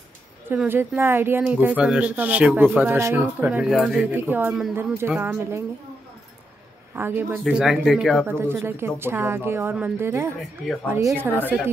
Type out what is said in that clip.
फिर मुझे इतना आइडिया नहीं था इस मंदिर का, मैं तो पहली बार आई हूँ, तो मैं ढूंढ रही थी कि और मंदिर मुझे कहाँ मिलेंगे। आगे बढ़ते बढ़ते मेरे को पता चला कि अच्छा आगे और मंदिर है और ये सरस्वती।